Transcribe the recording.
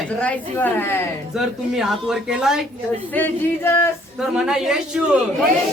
Raise your hand. जर तुम्ही हात वर केलाय, Say Jesus. तर म्हणा येशू.